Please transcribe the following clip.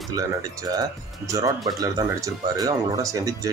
நடித்த Gerard Butler தான் நடிச்சிருப்பாரு. அவங்களோட சேர்ந்து.